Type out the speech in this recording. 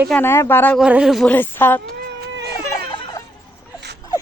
এখানে বাড়া ঘরের উপরে ছাদ।